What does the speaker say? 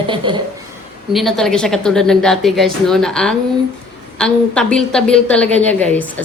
Hindi na talaga siya katulad ng dati, guys, no, na ang tabil-tabil talaga niya, guys.